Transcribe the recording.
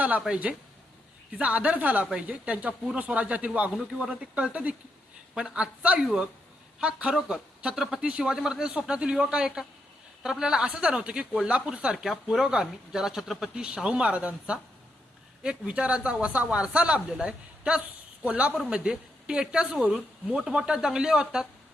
झाला पाहिजे, तिचा आदर झाला पाहिजे. त्यांच्या पूर्ण स्वराज्यातील वागणुकीवरून ते कळतं देखील. पण आजचा युवक हा खरोखर छत्रपती शिवाजी महाराजांच्या स्वप्नातील युवक आहे का? तर आपल्याला असं जाणवतं की कोल्हापूरसारख्या पुरोगामी, ज्याला छत्रपती शाहू महाराजांचा एक विचारांचा वसा वारसा लाभलेला आहे, त्या कोल्हापूरमध्ये टेटसवरून मोठमोठ्या दंगले होतात.